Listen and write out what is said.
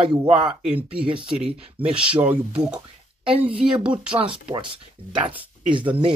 You are in PH City, make sure you book Enviable Transports. That is the name.